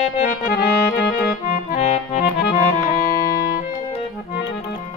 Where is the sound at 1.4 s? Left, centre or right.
Left.